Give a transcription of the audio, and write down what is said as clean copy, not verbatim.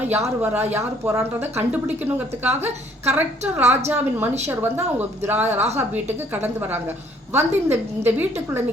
யார் வரா யார் போறான்றதை கண்டுபிடிக்கணுங்கிறதுக்காக கரெக்டாக ராஜாவின் மனுஷர் வந்து அவங்க ராகாப் வீட்டுக்கு கடந்து வராங்க. வந்து இந்த வீட்டுக்குள்ள.